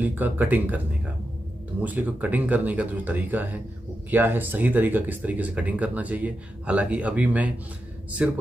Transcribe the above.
का कटिंग करने का। तो मूसली को कटिंग करने का जो तरीका है वो क्या है, सही तरीका किस तरीके से कटिंग करना चाहिए। हालांकि अभी मैं सिर्फ